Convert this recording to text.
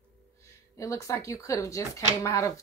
It looks like you could have just came out of